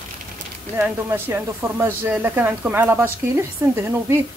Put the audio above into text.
اللي عنده ماشي عنده فرماج، الا كان عندكم على Vache qui rit حسن دهنوا به.